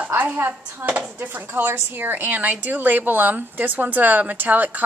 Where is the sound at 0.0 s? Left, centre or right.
Right.